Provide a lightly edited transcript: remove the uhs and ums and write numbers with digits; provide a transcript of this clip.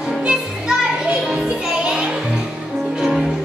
This is Bart Heath saying.